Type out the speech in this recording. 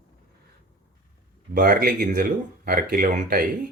Barley గింజలు అరకిలో ఉంటాయి.